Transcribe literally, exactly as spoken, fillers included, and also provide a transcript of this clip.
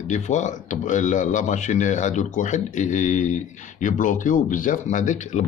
Des fois la machine هادو الكحل يبلوكيو بزاف مع ديك.